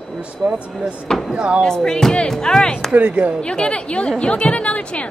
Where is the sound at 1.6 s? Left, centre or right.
Centre.